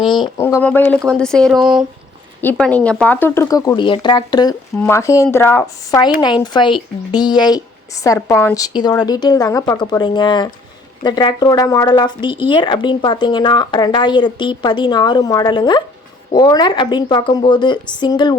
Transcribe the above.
உங்கள் மொபைலுக்கு வந்து சேரும். இப்போ நீங்கள் பார்த்துட்ருக்கக்கூடிய tractor Mahindra 595 DI Sarpanch. இதோட டீட்டெயில் தாங்க பார்க்க போகிறீங்க. இந்த டிராக்டரோட model of the year அப்படின்னு பார்த்தீங்கன்னா 2016 மாடலுங்க. ஓனர் அப்படின்னு பார்க்கும்போது சிங்கிள்.